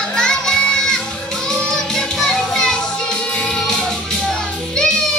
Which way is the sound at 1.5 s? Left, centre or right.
Centre.